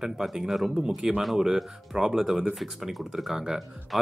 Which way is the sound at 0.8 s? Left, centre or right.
Right.